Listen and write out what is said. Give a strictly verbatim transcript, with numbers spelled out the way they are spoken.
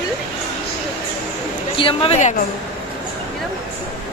কিরম ভাবে দেখাবো?